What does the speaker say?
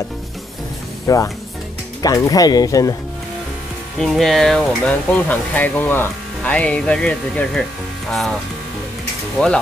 是吧？感慨人生呢。今天我们工厂开工啊，还有一个日子就是啊，我老。